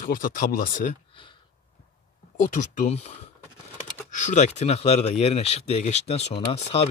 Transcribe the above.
Sigorta tablası oturttum. Şuradaki tırnakları da yerine şık diye geçtikten sonra sabit.